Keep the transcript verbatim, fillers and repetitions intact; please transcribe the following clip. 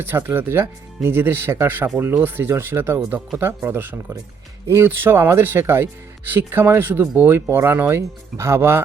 ছাত্রছাত্রীরা নিজেদের শেখার সাফল্য, সৃজনশীলতা ও দক্ষতা প্রদর্শন করে। এই উৎসব আমাদের শেখায়, শিক্ষা মানে শুধু বই পড়া নয়, ভাবা।